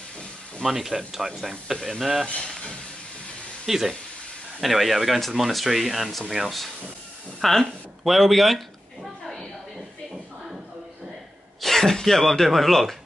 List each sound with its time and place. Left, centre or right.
0.6 s speech: centre
2.4 s speech: centre
3.6 s speech: centre
8.0 s a sound: centre
11.6 s speech: centre